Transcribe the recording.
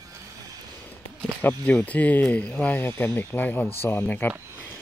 ครับอยู่ที่ไร่ออร์แกนิกไร่ออนซอนนะครับ